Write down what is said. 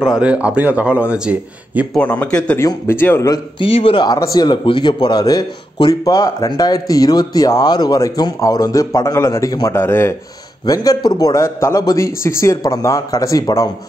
அப்படிங்கிற தகவல் வந்துச்சு. இப்போ நமக்கே தெரியும், விஜய் அவர்கள் தீவிர அரசியலில் குதிக்க போகிறாரு. குறிப்பாக 2026 வரைக்கும் அவர் வந்து படங்களை நடிக்க மாட்டார். வெங்கட் பிரபுவோட தளபதி 6 இயர் படம் தான் கடைசி படம்.